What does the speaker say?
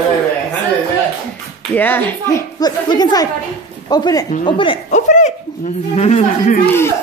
Yeah. Look inside. Open it, open it, open it.